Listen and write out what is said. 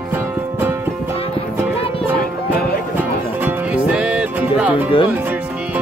You said You guys doing good?